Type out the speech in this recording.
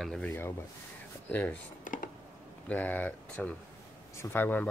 In the video, but there's that, some 5-1.